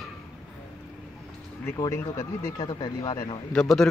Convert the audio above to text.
Recording तो कर ली, देखा तो पहली बार है ना भाई। जब तो।